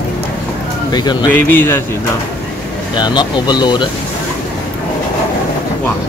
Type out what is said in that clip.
Fragrant lah. Gravy, that's enough. Yeah, not overloaded. Wow.